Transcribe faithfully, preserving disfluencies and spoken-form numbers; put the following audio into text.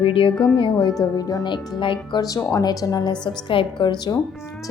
Video ગમ્યો હોય તો વિડીયોને એક લાઇક કરજો અને ચેનલને સબસ્ક્રાઈબ કરજો.